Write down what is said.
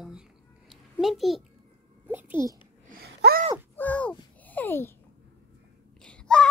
Miffy, Miffy. Oh, whoa, hey.